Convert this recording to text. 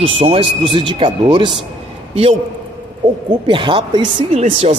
Instruções dos indicadores e ocupe rápida e silenciosamente.